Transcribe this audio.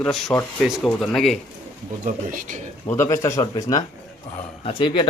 Short pace কবুতর নাকি? Boda paste. Boda পেসটা short pace না? হ্যাঁ। আচ্ছা, এই পেয়ারটা।